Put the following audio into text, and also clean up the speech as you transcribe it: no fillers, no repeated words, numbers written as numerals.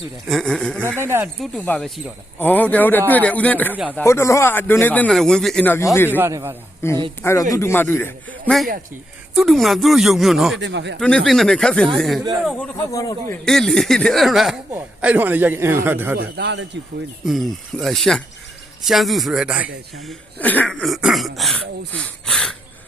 တူတယ်။တွန်းသိန်းတန်သူ့တူမပဲရှိတော့တယ် အော်ဟုတ်တယ်ဟုတ်တယ်တွေ့တယ်ဦးသိန်းဟိုတလောကဒိုနေသိန်းတန်ဝင်ပြီးအင်တာဗျူးသေးလေ ပါတယ်ပါတယ် အဲ့တော့သူ့တူမတွေ့တယ်မဲသူ့တူမသူတို့ယုံမျိုးနော်ဒိုနေသိန်းတန်နဲ့ခတ်စင်စင် ဟိုတစ်ခေါက်ကတော့တွေ့တယ် အေးလေလေအဲ့တော့အဲ့တော့လည်းရိုက်အင်းဟုတ်တယ်ဟုတ်တယ် ဒါလည်းကြည့်ဖွေးနေ อืมရှမ်းရှမ်းစုဆိုတဲ့အတိုင်း တယ်ရှမ်းပြီးအိုးစီ။